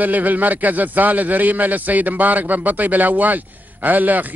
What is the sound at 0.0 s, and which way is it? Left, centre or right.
A man's voice, right.